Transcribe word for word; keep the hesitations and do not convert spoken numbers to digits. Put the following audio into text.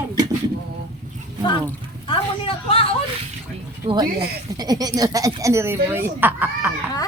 Oo. Amo nila kwaon. Kuha niya. Kuha niya ni Reboy. Ha?